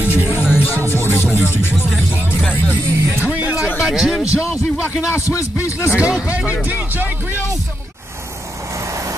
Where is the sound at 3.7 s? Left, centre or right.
Centre.